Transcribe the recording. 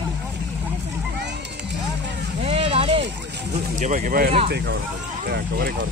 गे bye, गे bye, अलग ते cover. Cover, cover.